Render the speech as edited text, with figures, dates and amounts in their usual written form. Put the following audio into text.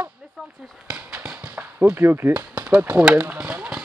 Les sentiers. Ok, ok, pas de problème.